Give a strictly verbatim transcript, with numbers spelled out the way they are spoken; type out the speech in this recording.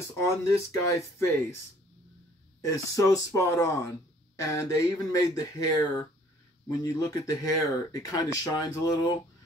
On this guy's face is so spot on. And they even made the hair, when you look at the hair, it kind of shines a little.